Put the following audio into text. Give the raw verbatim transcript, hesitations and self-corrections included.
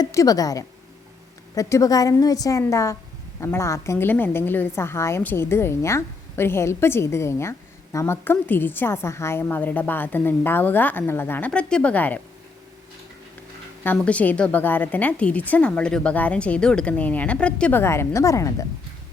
പ്രത്യുപകാരം. പ്രത്യുപകാരം എന്ന് വെച്ചാൽ എന്താ? നമ്മൾ ആർക്കെങ്കിലും എന്തെങ്കിലും ഒരു സഹായം ചെയ്തു കഴിഞ്ഞാൽ, ഒരു ഹെൽപ്പ് ചെയ്തു കഴിഞ്ഞാൽ നമുക്കും തിരിച്ച് ആ സഹായം അവരുടെ ഭാഗത്തു നിന്ന് ഉണ്ടാവുക എന്നുള്ളതാണ് പ്രത്യുപകാരം. നമുക്ക് ചെയ്ത ഉപകാരത്തിന് തിരിച്ച് നമ്മളൊരു ഉപകാരം ചെയ്തു കൊടുക്കുന്നതിനെയാണ് പ്രത്യുപകാരം എന്ന് പറയണത്.